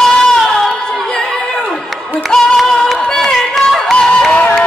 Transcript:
To you with open arms.